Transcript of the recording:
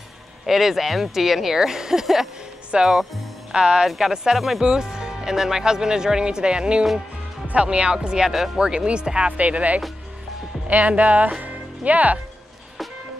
It is empty in here. So got to set up my booth, and then my husband is joining me today at noon to help me out because he had to work at least a half day today. And yeah.